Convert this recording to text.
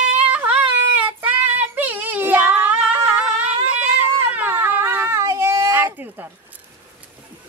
होत बियाह गे माये। आरती उतार।